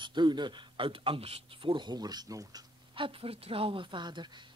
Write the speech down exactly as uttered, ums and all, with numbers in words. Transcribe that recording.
Steunen uit angst voor hongersnood. Heb vertrouwen, vader.